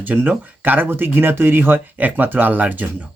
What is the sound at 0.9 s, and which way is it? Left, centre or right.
A man's voice, right.